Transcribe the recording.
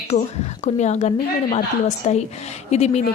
కొన్ని గణనీయమైన మార్పులు వస్తాయి. ఇది మీ